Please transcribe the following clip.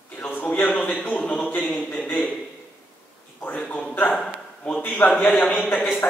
Que los gobiernos de turno no quieren entender y, por el contrario, motivan diariamente a que esta